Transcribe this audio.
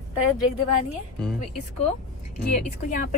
पहले ब्रेक दबानी है, फिर इसको यहाँ पर।